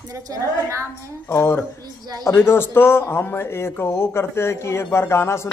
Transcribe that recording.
मेरा चैनल का नाम है। और अभी दोस्तों हम एक वो करते हैं कि एक बार गाना सुन।